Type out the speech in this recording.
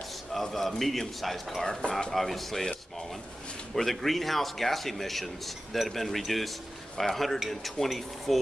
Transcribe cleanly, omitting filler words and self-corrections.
Of a medium-sized car, not obviously a small one, or the greenhouse gas emissions that have been reduced by 124.